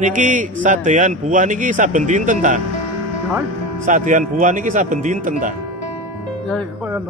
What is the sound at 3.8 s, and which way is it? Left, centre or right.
Speech, right.